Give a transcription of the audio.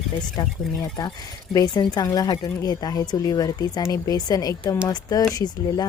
Paste टाकून मी आता बेसन चांगलं हटून घेत आहे चुलीवरतीच आणि बेसन एकदम मस्त शिजलेलं.